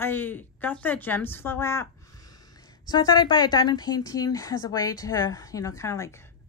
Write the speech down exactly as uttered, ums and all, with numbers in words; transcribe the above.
I got the GemsFlow app. So I thought I'd buy a diamond painting as a way to, you know, kind of like